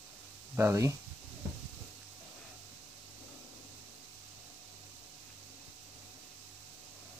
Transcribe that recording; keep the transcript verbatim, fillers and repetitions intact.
Belly.